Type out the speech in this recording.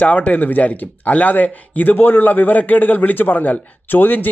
ചാവട്ടെ എന്ന് വിചാരിക്കും. അല്ലാതെ ഇതുപോലുള്ള വിവരക്കേടുകൾ വിളിച്ചു പറഞ്ഞാൽ ചോദ്യം.